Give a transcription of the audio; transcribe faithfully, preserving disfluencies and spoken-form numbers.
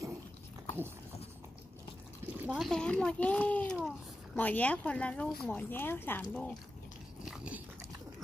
บอแบหมดแล้วหมดแล้วคนละลูกหมดแล้วสามลูก